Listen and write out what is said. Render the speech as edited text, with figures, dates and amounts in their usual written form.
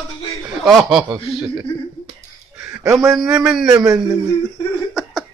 Oh, shit.